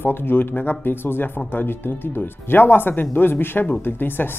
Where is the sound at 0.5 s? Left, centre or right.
Left.